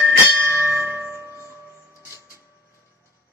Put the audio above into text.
(no speech)